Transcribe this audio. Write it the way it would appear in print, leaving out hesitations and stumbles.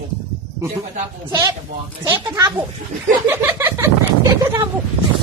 เชฟกระทะบุก เชฟ จะบอกเลย เชฟกระทะบุก เชฟกระทะบุก